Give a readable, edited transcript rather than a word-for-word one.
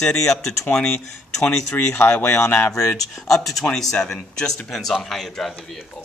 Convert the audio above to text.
City up to 20, 23 highway on average, up to 27, just depends on how you drive the vehicle.